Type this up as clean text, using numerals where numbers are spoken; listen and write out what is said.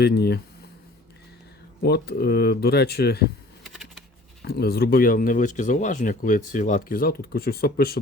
От, до речі, зробив я невеличке зауваження, коли я ці латки взяв. Тут, коротше, все пише.